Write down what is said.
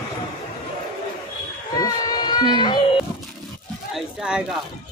ऐसा आएगा।